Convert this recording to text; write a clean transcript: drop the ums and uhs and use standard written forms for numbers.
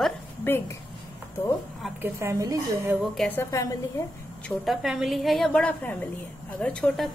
Big? तो आपके family जो है वो कैसा फैमिली है, छोटा फैमिली है या बड़ा फैमिली है? अगर छोटा।